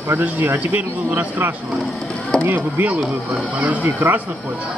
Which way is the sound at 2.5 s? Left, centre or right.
Right.